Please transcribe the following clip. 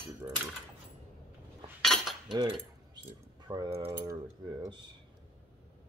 Screwdriver. Okay, see if we can pry that out of there like this.